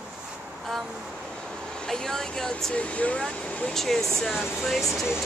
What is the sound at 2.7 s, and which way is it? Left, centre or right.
Speech, centre.